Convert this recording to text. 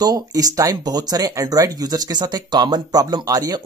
तो इस टाइम बहुत सारे एंड्रॉइड यूजर्स के साथ एक कॉमन प्रॉब्लम आ रही है।